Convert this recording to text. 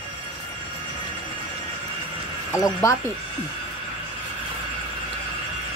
Alugbati.